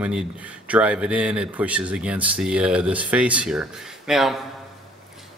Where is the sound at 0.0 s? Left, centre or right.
Centre.